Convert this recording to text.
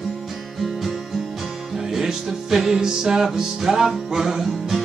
I etched the face of a stopwatch.